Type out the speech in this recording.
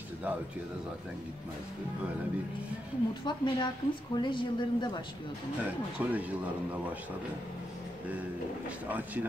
Daha öteye de zaten gitmezdi. Böyle bir Bu mutfak merakınız kolej yıllarında başlıyor o zaman, değil mi hocam? Evet, Kolej yıllarında başladı. İşte aşçıyla